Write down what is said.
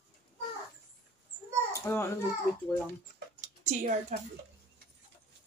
I don't want it to be too long. Tea or coffee?